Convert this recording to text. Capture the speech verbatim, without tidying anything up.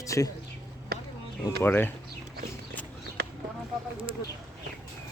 উপরে।